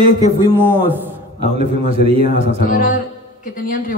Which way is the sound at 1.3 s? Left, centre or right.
Right.